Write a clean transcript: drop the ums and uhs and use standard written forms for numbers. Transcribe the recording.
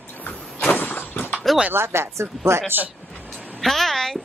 Ooh, I love that. So butch. Hi.